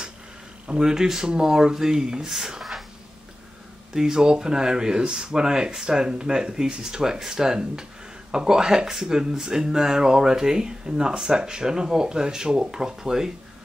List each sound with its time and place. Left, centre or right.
0.7 s speech: centre
3.9 s speech: centre